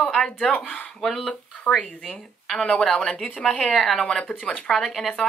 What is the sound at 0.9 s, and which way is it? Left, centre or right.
Music, centre.